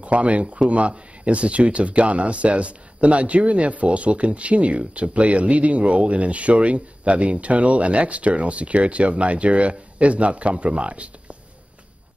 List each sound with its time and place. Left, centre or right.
0.0 s speech: right